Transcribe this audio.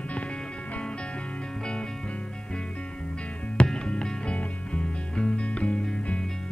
(no speech)